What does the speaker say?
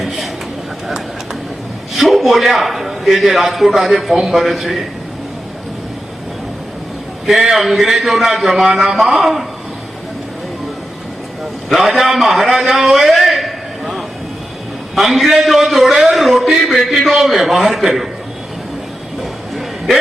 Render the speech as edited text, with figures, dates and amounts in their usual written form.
શું બોલ્યા એ જે રાજકોટ આજે ફોર્મ ભરે છે કે અંગ્રેજોના જમાનામાં રાજા મહારાજાઓએ અંગ્રેજો જોડે રોટી બેટીનો વ્યવહાર કર્યો.